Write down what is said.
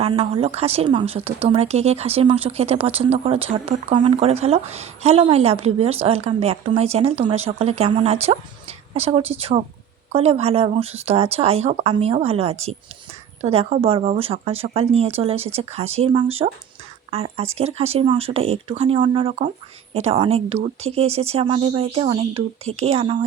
রান্না হলো খাসির মাংস। তো তোমরা কে কে খাসির মাংস খেতে পছন্দ করো ঝটপট কমেন্ট করে ফেলো। Hello my lovely viewers, welcome back to my channel. তোমরা সকলে কেমন আছো? আশা করছি সকলে ভালো এবং সুস্থ আছো। I hope আমিও ভালো আছি। তো দেখো, বড়বাবু সকাল সকাল নিয়ে চলে এসেছে খাসির মাংস। আর আজকের খাসির মাংসটা একটুখানি অন্যরকম। এটা অনেক দূর থেকে এসেছে আমাদের বাড়িতে, অনেক দূর থেকেই আনা।